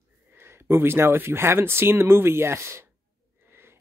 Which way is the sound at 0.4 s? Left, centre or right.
Right.